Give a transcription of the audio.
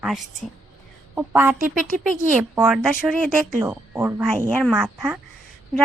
আসছে। ও পা টিপে টিপে গিয়ে পর্দা সরিয়ে দেখলো ওর ভাইয়ার মাথা।